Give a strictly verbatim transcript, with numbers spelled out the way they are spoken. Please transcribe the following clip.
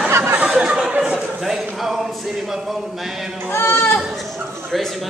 Take him home, sit him up on the mantel. Dress him.